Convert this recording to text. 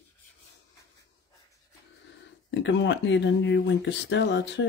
I think I might need a new Wink of Stella too.